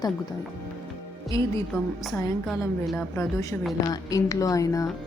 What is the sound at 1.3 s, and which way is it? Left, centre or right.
Speech, centre.